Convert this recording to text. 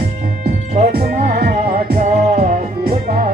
भस्माच्या.